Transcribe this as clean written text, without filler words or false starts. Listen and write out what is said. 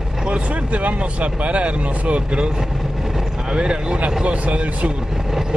Por suerte vamos a parar nosotros a ver algunas cosas del sur.